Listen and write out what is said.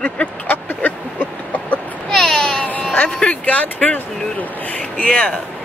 I forgot there's noodles. Yeah.